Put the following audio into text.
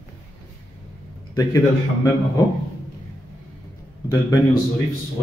ده كده الحمام اهو، وده البانيو الظريف الصغير.